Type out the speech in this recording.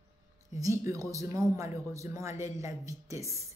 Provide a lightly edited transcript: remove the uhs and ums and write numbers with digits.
Vit heureusement ou malheureusement à l'aide de la vitesse.